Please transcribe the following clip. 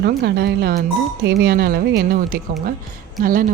அப்புறம் கடாயில் வந்து தேவையான அளவு எண்ணெய் ஊற்றிக்கோங்க. நல்லெண்ணெய்.